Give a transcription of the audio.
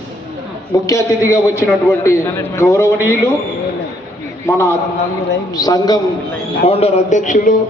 ముఖ్య అతిథిగా వచ్చినటువంటి గౌరవనీయులు మన సంఘం ఫౌండర్ అధ్యక్షులు.